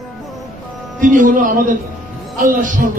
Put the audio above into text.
তিনি হলো আমাদের আল্লাহর সর্ব।